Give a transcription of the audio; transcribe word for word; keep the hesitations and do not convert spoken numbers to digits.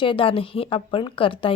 दानही आपण करता.